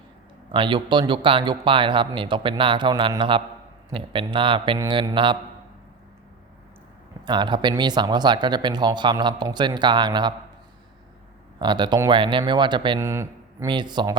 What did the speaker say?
ยุคต้นยุคกลางยุคปลายนะครับนี่ต้องเป็นนาคเท่านั้นนะครับเนี่ยเป็นนาคเป็นเงินนะครับ ถ้าเป็นมีดสามกษัตริย์ก็จะเป็นทองคำนะครับ ตรงเส้นกลางนะครับ แต่ตรงแหวนเนี่ยไม่ว่าจะเป็นมีดสอง